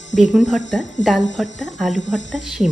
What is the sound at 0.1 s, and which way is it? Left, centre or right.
Speech, left.